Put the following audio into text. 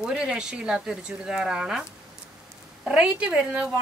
ഒരു രക്ഷയില്ലാത്തൊരു ചുരിദാറാണ്. റേറ്റ് വരുന്നത്.